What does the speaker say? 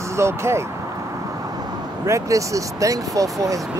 Is okay. Reckless is thankful for his